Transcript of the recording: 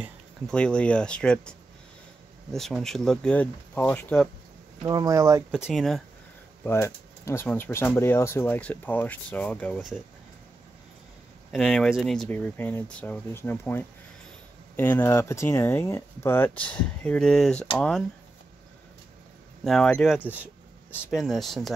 Completely stripped. This one should look good, polished up. Normally I like patina, but this one's for somebody else who likes it polished, so I'll go with it. And anyways, it needs to be repainted, so there's no point in patinaing it. But here it is on. Now I do have to spin this since I